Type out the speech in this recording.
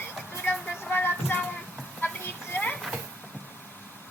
Którą rozwala całą tablicę.